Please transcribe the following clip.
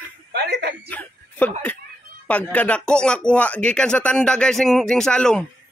Pagkadako nga kuha gikan sa tanda guys sing salom.